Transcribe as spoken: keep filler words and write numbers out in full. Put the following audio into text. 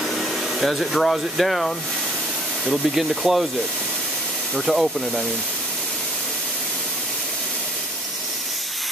As it draws it down, it'll begin to close it, or to open it, I mean.